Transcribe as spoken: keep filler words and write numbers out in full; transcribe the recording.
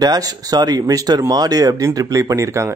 Dash sorry mister மாடு அப்படின்னு reply பண்ணியிருக்காங்க.